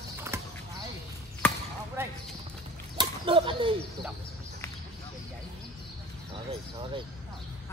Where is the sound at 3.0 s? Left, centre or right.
Centre.